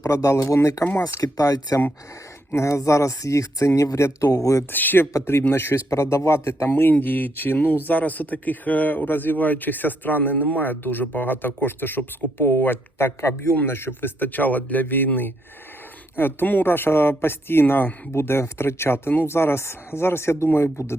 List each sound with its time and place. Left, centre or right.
0.0 s speech: left
1.2 s speech: left
2.6 s speech: left
4.7 s speech: left
5.9 s speech: left